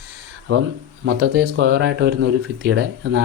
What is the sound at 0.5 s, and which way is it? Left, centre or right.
Speech, right.